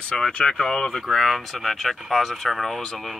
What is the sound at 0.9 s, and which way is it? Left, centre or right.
Speech, centre.